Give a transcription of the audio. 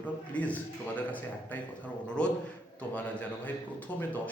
please তোমাদের কাছে একটাই কথার অনুরোধ, তোমরা যেন ভাই প্রথমে 10